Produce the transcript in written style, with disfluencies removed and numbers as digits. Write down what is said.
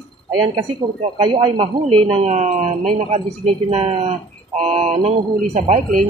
Ayan, kasi kung kayo ay mahuli ng may naka-designated na nanguhuli sa bike lane.